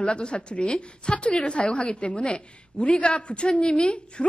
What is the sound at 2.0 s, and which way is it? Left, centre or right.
A woman's voice, left.